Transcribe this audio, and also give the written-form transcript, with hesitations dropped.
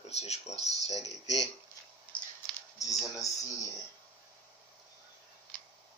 Vocês conseguem ver? Dizendo assim,